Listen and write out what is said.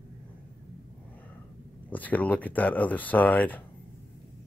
Let's get a look at that other side.